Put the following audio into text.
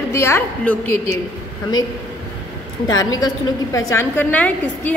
They are located. हमें धार्मिक स्थलों की पहचान करना है, किसकी।